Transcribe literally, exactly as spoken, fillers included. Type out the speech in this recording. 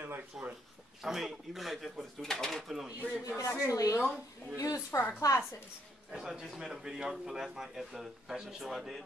Like for, I mean, even like just for the student, I want to put it on YouTube. We could actually use for our classes. Actually, I just met a videographer last night at the fashion show I did.